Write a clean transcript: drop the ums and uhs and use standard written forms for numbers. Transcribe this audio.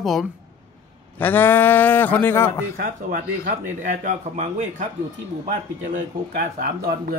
ผม แท้ๆคนนี้ครับ สวัสดีครับ สวัสดีครับเนนแอร์จอขมังเวทครับ อยู่ที่หมู่บ้านปิเจริญโครงการ3ดอนเมือง